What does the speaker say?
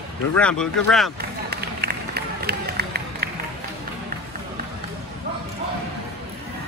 Good round, Blue. Good round.